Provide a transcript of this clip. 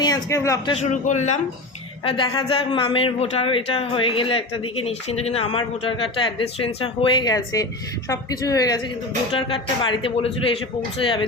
আজকে ব্লগটা শুরু করলাম। দেখা যাক মামের ভোটার এটা হয়ে গেলে একটা দিকে নিশ্চিন্ত, কিন্তু আমার ভোটার কার্ডটা অ্যাড্রেস চেঞ্জটা হয়ে গেছে, সব কিছু হয়ে গেছে, কিন্তু ভোটার কার্ডটা বাড়িতে বলেছিল এসে পৌঁছে যাবে।